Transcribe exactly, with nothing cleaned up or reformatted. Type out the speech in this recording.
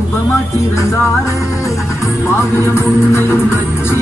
ரூபமாய் பிறந்தாரே, பாவியம் உன்னையும்.